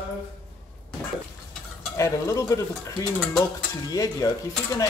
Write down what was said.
Add a little bit of the cream and milk to the egg yolk. If you're going to